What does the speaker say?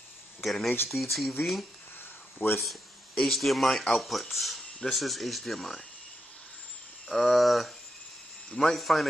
Get an HDTV with HDMI outputs. This is HDMI. You might find